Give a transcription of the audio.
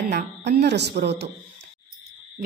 अन्नरस पुरवतो.